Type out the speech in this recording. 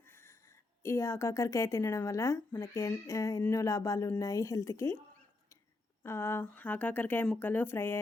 ఈ ఆకాకరకాయ తినడం వల్ల మనకి ఎన్నో లాభాలు ఉన్నాయి హెల్త్కి. ఆకాకరకాయ ముక్కలు ఫ్రై.